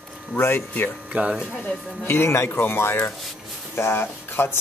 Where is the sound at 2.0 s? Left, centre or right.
Left.